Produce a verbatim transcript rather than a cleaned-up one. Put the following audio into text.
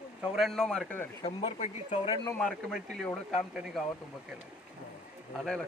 चौऱ्याण्णव मार्क झाले, शंभरपैकी चौऱ्याण्णव मार्क मिळतील एवढं काम त्यांनी गावात उभं केलं आहे. आलंय.